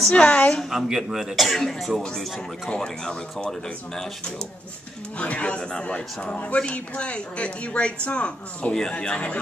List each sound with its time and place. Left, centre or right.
0.1 s a man's voice: left
0.7 s speech: centre
2.7 s speech: centre
5.2 s a man's voice: left